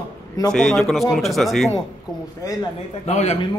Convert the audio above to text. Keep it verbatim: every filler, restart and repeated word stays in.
Sí, No como, yo conozco muchos como personas así. Como, como ustedes, la neta. No, ya mismo.